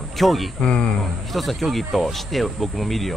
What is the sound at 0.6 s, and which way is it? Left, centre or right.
Speech, left.